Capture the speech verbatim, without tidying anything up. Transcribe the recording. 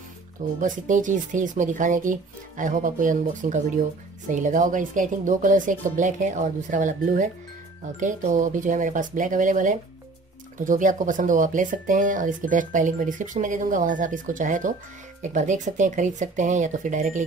तो बस इतनी ही चीज़ थी इसमें दिखाने की। I hope आपको ये अनबॉक्सिंग का वीडियो सही लगा होगा। इसके I think दो कलर्स है, एक तो ब्लैक है और दूसरा वाला ब्लू है। ओके, तो अभी जो है मेरे पास ब्लैक अवेलेबल है, तो जो भी आपको पसंद हो आप ले सकते हैं। और इसकी best bye link मैं डिस्क्रिप्शन में दे दूंगा, वहाँ से आप इसको चाहे तो एक बार देख सकते हैं, खरीद सकते हैं, या तो फिर डायरेक्टली।